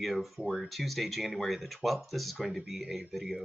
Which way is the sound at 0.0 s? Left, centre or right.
Centre.